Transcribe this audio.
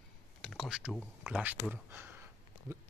Ten kościół, klasztor.